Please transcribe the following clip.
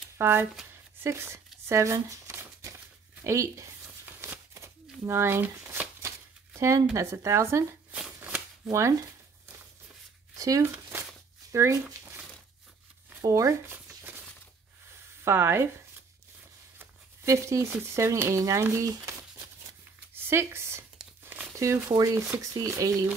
5, 6, 7, 8, 9, 10. That's 1,000. 1, 2, 3, 4, 5, 50, 60, 70, 80, 90, 6, 2, 40, 60, 80,